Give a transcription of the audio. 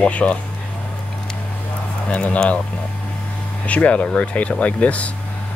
Washer and the nyloc nut. I should be able to rotate it like this.